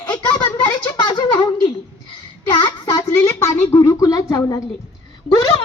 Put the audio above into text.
एका बंधाऱ्याची बाजू वाहून गेली. त्यात साचलेले पाणी गुरुकुलात जाऊ लागले. गुरु.